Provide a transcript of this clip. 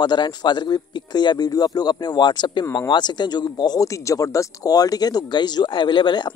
Mother and father की भी pick या वीडियो आप लोग अपने व्हाट्सएप पे मंगवा सकते हैं, जो कि बहुत ही ज़बरदस्त क्वालिटी के हैं। तो गाइस जो अवेलेबल है।